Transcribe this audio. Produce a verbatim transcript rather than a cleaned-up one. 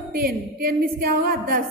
Ten, ten means क्या होगा? दस।